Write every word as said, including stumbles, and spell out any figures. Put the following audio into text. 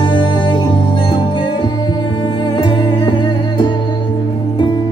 Neuquén.